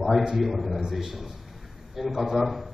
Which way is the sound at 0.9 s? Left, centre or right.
Centre.